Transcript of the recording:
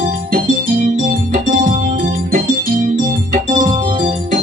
(no speech)